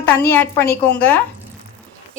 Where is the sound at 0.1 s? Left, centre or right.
Centre.